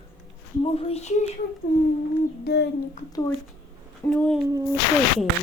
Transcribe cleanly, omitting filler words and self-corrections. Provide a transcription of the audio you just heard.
Може, ще що день хтось. Ну, не точно.